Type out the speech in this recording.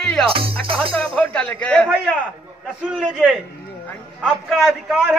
आ कहत वोट डाले के। ए भैया तो सुन लीजिए, आपका अधिकार।